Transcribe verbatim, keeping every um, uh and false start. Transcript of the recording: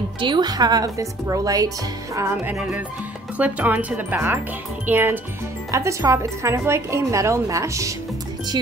I do have this grow light, um, and it is clipped onto the back, and at the top it's kind of like a metal mesh to